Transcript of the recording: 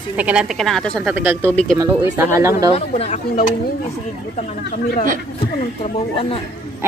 Teka lang, ato sa tatagag tubig kay maluoy tahalang daw. Ano ba na akong nawungungi sige butang ang kamera. Gusto ko nang trabaho ana.